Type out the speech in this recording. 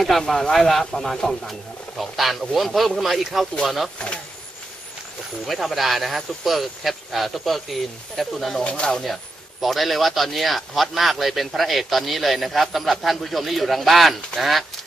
ต่ำกว่าไร่ละประมาณ2 ตันครับ 2 ตันโอ้โหมันเพิ่มขึ้นมาอีกเท่าตัวเนาะ ครับ โอ้โหไม่ธรรมดานะฮะซุปเปอร์แคปซุปเปอร์กรีนแคปซูลนาโนของเราเนี่ย บอกได้เลยว่าตอนนี้ฮอตมากเลยเป็นพระเอกตอนนี้เลยนะครับสำหรับท่านผู้ชมที่อยู่ทางบ้านนะฮะ